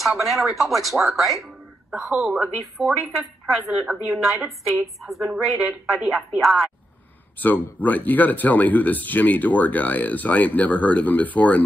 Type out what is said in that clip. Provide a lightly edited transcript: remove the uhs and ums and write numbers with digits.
How banana republics work, right? The home of the 45th president of the United States has been raided by the FBI. So, right, you got to tell me who this Jimmy Dore guy is. I ain't never heard of him before in